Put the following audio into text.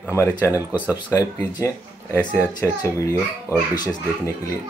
हमारे चैनल को सब्सक्राइब कीजिए ऐसे अच्छे अच्छे वीडियो और डिशेस देखने के लिए।